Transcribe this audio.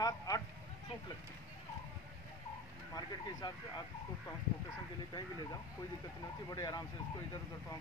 7-8 foot लगती है। Market के हिसाब से आप इसको ट्रांसपोर्टेशन के लिए कहीं भी ले जाओ, कोई दिक्कत नहीं होती, बड़े आराम से इसको इधर उधर।